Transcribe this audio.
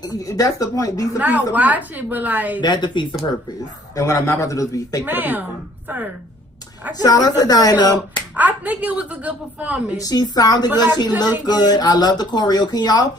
That's the point. Not watch it, but like that defeats the purpose. And what I'm not about to do is be fake for the people. Sir. Shout out to Dinah. I think it was a good performance. She sounded good. She looked good. I love the choreo. Can y'all